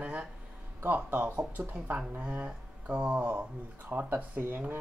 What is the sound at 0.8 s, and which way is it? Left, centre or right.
Speech, right.